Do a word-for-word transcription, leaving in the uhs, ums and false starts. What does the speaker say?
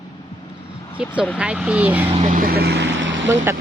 คลิปส่งท้ายปี เบิ่งตะ